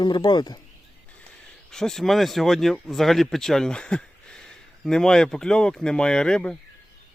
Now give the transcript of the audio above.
Рибалити. Щось в мене сьогодні взагалі печально. Немає покльовок, немає риби.